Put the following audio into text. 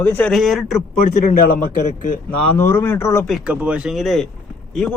നമുക്ക് ചെറിയൊരു ട്രിപ്പ് അടിച്ചിട്ടുണ്ട് എളമക്കരക്ക്. 400 മീറ്ററുള്ള പിക്കപ്പ്. പക്ഷേങ്കിലേ ഈ